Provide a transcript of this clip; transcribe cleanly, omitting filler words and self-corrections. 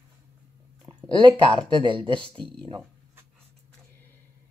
Le carte del destino.